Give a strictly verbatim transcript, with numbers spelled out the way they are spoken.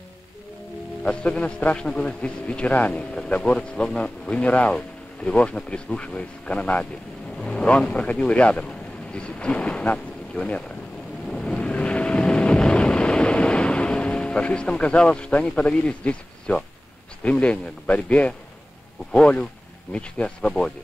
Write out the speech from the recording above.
Особенно страшно было здесь вечерами, когда город словно вымирал, тревожно прислушиваясь к канонаде. Фронт проходил рядом, в десяти-пятнадцати километрах. Фашистам казалось, что они подавили здесь все: стремление к борьбе, волю, мечты о свободе.